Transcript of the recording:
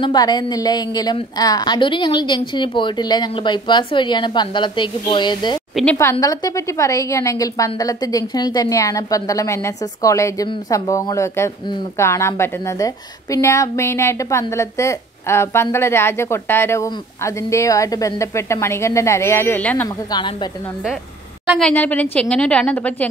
ഒന്നും പറയുന്നില്ല എങ്കിലും അടൂര് ഞങ്ങൾ ജംഗ്ഷനിൽ പോയിട്ടില്ല. ഞങ്ങൾ ബൈപ്പാസ് വഴിയാണ് പന്തളത്തേക്ക് പോയത്. പിന്നെ പന്തളത്തെ പറ്റി പറയുകയാണെങ്കിൽ പന്തളത്ത് ജംഗ്ഷനിൽ തന്നെയാണ് പന്തളം NSS കോളേജും സംഭവങ്ങളും ഒക്കെ കാണാൻ പറ്റുന്നത്. പിന്നെ മെയിനായിട്ട് പന്തളത്ത് പന്തള രാജകൊട്ടാരവും അതിന്റെയായിട്ട് ബന്ധപ്പെട്ട മണികണ്ഠൻ അരയാലും എല്ലാം നമുക്ക് കാണാൻ പറ്റുന്നുണ്ട്. കഴിഞ്ഞാൽ പിന്നെ ചെങ്ങന്നൂരാണ്. അതിപ്പോൾ.